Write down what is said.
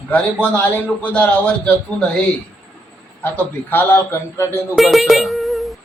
ગરીબોને આલેલું કોઈ દાર અવર જતું નહીં. આ તો ભીખાલાલ કંટ્રાટીનું ઘર છે.